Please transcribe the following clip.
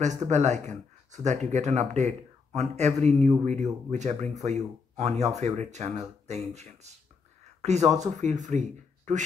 Press the bell icon so that you get an update on every new video which I bring for you on your favorite channel, The Ancients. Please also feel free to